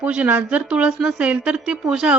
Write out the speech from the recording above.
पूजनात जर तुळस नसेल तर ती पूजा.